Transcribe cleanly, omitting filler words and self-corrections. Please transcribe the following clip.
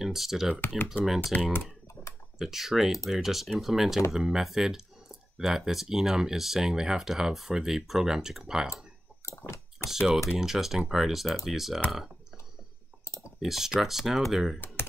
Instead of implementing the trait, they're just implementing the method that this enum is saying they have to have for the program to compile. So the interesting part is that these structs now, they're